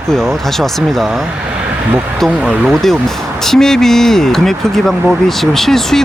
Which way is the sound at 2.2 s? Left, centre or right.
Centre.